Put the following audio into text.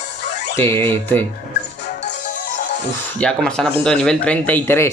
T, T. Uf, ya como están a punto de nivel 33.